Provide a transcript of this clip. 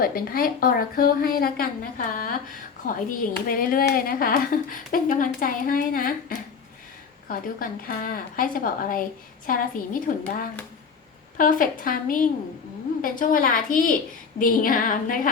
ปิดเป็นไพ่ Oracle ให้แล้วกันนะคะ ขอให้ดีอย่างนี้ไปเรื่อยๆเลยนะคะ เป็นกำลังใจให้นะะ ขอดูก่อนค่ะ ไพ่จะบอกอะไรชาวราศีมิถุนบ้าง Perfect timing เป็นช่วงเวลาที่ดีงามนะคะ